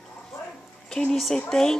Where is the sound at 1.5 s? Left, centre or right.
Centre.